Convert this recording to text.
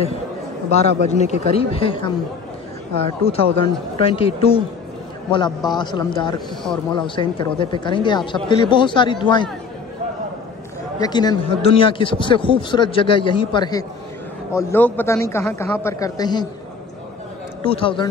12 बजने के करीब है। हम 2022 मौला अब्बास अलमदार और मौला हुसैन के रोज़े पे करेंगे। आप सबके लिए बहुत सारी दुआएं। यकीनन दुनिया की सबसे खूबसूरत जगह यहीं पर है और लोग पता नहीं कहाँ कहाँ पर करते हैं। 2000।